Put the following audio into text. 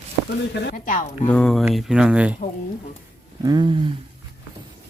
เขาเจ้านะ โดยพี่น้องเอ้ย ทง